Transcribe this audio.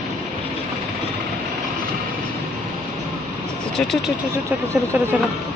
ଚଲୋ, ଚଲୋ, ଚଲୋ, ଚଲୋ।